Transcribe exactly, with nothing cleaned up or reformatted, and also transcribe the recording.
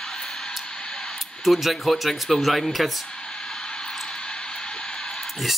Don't drink hot drinks while driving, kids. You